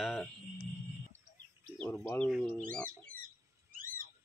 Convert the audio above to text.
ஒரு பால் தான்.